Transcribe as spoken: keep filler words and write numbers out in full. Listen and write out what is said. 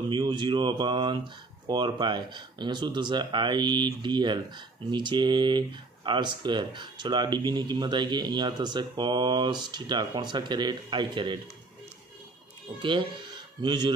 Mu zero upon four pi. અહીંયા શું થશે? I DL, નીચે આર સ્ક્વેર. ચલો, આ ડીબીની કિંમત આવી ગઈ. અહીંયા થશે કોસ થીટા, કોણ સા caret? I caret. Okay, mu zero.